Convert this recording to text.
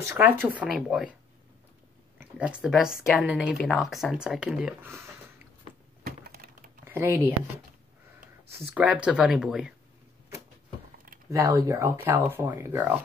Subscribe to Funny Boy. That's the best Scandinavian accent I can do. Canadian. Subscribe to Funny Boy. Valley Girl, California Girl.